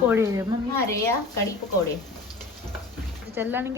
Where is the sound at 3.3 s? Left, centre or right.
Centre.